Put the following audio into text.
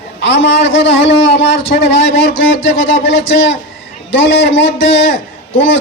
আমার কথা হলো, আমার ছোট ভাই বরকত যে কথা বলেছে, দলের মধ্যে কোনো